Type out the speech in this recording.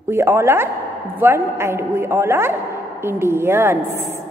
We all are one and we all are Indians.